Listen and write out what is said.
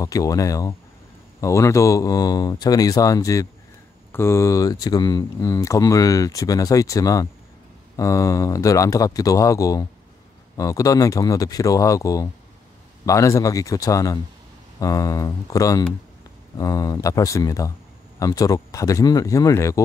걷기 원해요. 오늘도 최근에 이사한 집 그 지금 건물 주변에 서 있지만 늘 안타깝기도 하고 끝없는 격려도 필요하고 많은 생각이 교차하는 그런 나팔수입니다. 아무쪼록 다들 힘을 내고.